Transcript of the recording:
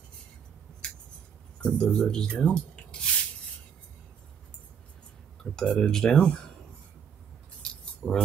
Crimp those edges down. Crimp that edge down. Run.